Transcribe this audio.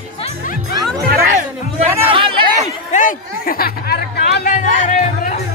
अरे।